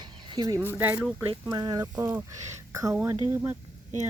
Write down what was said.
พี่หวิมได้ลูกเล็กมาแล้วก็เขาอะดื้อมากเนี่ย